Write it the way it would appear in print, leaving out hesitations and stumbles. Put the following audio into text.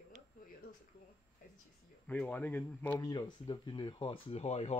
有吗？我有漏水过吗？还是其实有？没有啊，那个猫咪老师那边的画师画一画。